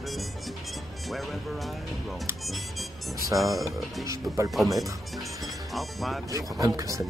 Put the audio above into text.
Ça, je peux pas le promettre. Je crois même que ça